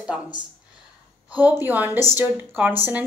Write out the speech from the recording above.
Tongues. Hope you understood consonant.